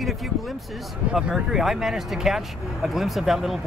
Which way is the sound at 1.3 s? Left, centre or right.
Centre.